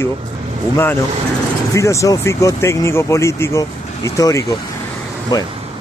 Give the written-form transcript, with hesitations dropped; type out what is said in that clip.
Humano, filosófico, técnico, político, histórico. Bueno.